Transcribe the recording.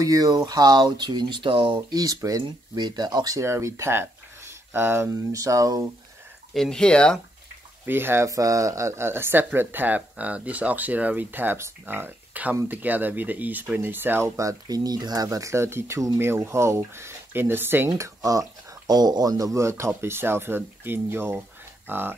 You how to install eSpring with the auxiliary tap. So in here we have a separate tap. These auxiliary taps come together with the eSpring itself, but we need to have a 32 mil hole in the sink or on the worktop itself in your